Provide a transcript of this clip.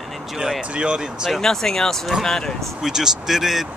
And enjoy it. To the audience. Like nothing else really matters. We just did it.